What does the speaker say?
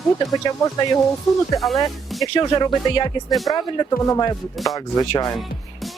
Бути, хоча можна його усунути, але якщо вже робити якісно і правильно, то воно має бути. Так, звичайно.